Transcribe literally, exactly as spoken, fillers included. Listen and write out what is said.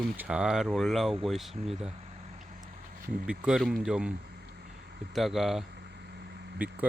잘 올라오고 있습니다. 밑거름 좀 이따가 밑거름.